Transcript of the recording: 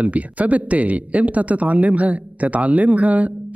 بيها. فبالتالي إمتى تتعلمها؟ تتعلمها.